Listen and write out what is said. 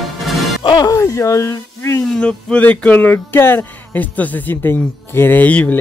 ¡Ay, al fin lo pude colocar! Esto se siente increíble.